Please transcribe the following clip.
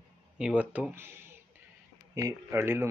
ಇವತ್ತು ಈ ಅಳಿಲು.